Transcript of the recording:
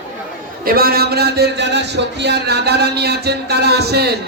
এবার আমাদের যারা সখী আর রাধারানী আছেন তারা আসেন।